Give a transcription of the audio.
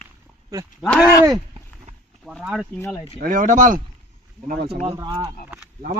రాడు సింగల్ అయితే. రెడీ, ఒకటే బాల్. చిన్న బాల్. రా.